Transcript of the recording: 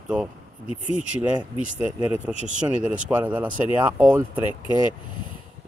Difficile, viste le retrocessioni delle squadre della Serie A, oltre che